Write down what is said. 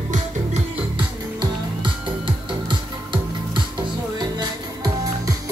Bước đi cùng ai rồi ngày mai.